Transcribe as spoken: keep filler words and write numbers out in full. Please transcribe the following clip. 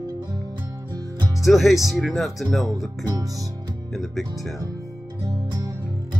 Still hayseed enough to know look who's in the big town.